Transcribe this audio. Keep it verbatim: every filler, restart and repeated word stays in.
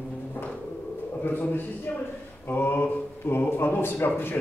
операционной системы. Оно в себя включает